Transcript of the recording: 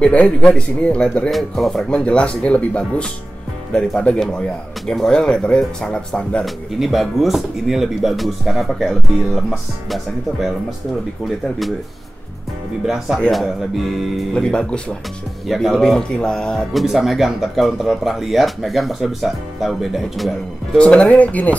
Bedanya juga di sini leathernya kalau Fragment jelas ini lebih bagus daripada Game Royale. Game Royale leathernya sangat standar gitu. Ini bagus, ini lebih bagus. Karena apa, kayak lebih lemes. Bahasanya tuh apa ya, lemes tuh lebih kulitnya lebih berasa gitu, lebih bagus lah. Ya, lebih mengkilat. Gue bisa megang, tapi kalau terlalu pernah lihat, megang pasti lo bisa tahu bedanya juga. Itu sebenarnya gini.